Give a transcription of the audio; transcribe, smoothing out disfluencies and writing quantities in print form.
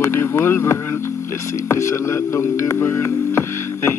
The whole world. Let's see this a lot down the world. Hey.